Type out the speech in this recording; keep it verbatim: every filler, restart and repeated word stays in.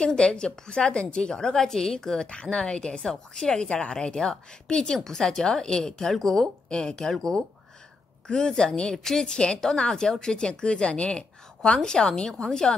대 이제 부사든지 여러 가지 그 단어에 대해서 확실하게 잘 알아야 돼요. 毕竟 부사죠. 예, 결국, 예, 결국 그 전에 之前 또 나오죠. 之前 그 전에 황샤오밍, 황샤오밍.